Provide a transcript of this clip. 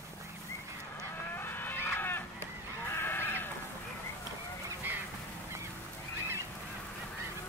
(no speech)